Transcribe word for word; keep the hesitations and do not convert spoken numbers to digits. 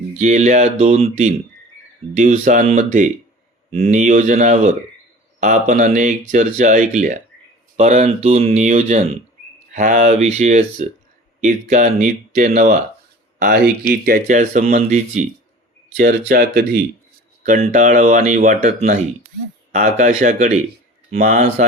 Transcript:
गेल्या दोन तीन दिवसांमध्ये नियोजनावर आपण अनेक चर्चा ऐकल्या, परंतु नियोजन हा विषयच इतका नित्य नवा आहे की त्याच्यासंबंधीची चर्चा कधी कंटाळवाणी वाटत नाही. आकाशाकडे माणसाने.